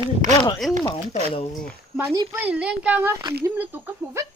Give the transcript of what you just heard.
Rawh engmah awm tawh lo. Mahni pawh in leng tlang a, in hlim lutuk ka hmu vek.